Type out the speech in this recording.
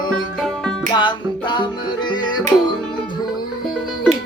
জানতাম রে বন্ধু।